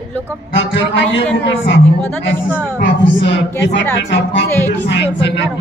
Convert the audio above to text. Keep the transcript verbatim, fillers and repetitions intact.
ଲୋକ ପାଇଁ ଯେନ୍ ବିପଦଜନକ ଗ୍ୟାସ୍ ଅଛି, ସେ ଏଇଠି ଷ୍ଟୋର୍ କରିକିନା।